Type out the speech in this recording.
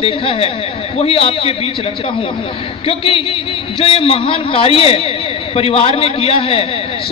देखा है वही आपके बीच रखता हूं, क्योंकि जो ये महान कार्य परिवार ने किया है।